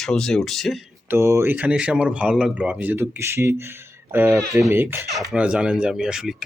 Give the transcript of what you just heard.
হাউসে উঠছি। তো এখানে এসে আমার ভালো লাগলো। আমি যেহেতু কৃষি প্রেমিক, আপনারা জানেন যে আমি আসলে।